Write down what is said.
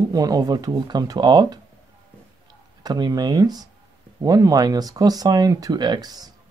1 over 2 will come to out. It remains 1 minus cosine 2x.